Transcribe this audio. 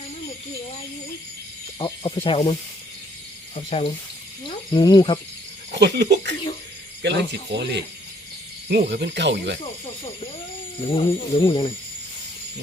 มาเมื่อกี้ว่าอยู่อุ้ย เอาไฟฉายเอามึงเอาไฟฉายมึงงูงูครับ คนลุกกำลังสิขอเลขงูก็เป็นเก่าอยู่อะ โศกโศกโศกเด้อ เดี๋ยวงูเดี๋ยวงูยังไง